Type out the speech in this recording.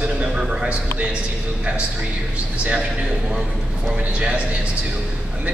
Been a member of her high school dance team for the past 3 years. This afternoon, Lauren will be performing a jazz dance to a mix.